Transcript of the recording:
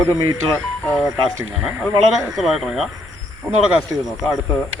Metre casting ആണ്. അത് വളരെ ചെറുതായിട്ടിറങ്ങുക. ഒന്നുകൂടെ കാസ്റ്റ് ചെയ്ത് നോക്കാം. അടുത്ത.